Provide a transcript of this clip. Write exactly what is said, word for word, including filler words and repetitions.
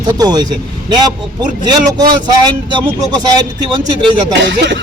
થતો હોય છે ને પૂર જે લોકો સહાય, અમુક લોકો સહાયથી વંચિત રહી જતા હોય છે.